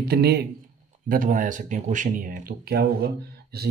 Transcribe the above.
कितने वृत्त बनाए जा सकते हैं, क्वेश्चन ये है। तो क्या होगा, जैसे।